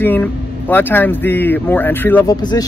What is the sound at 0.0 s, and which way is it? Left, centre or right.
Speech, centre.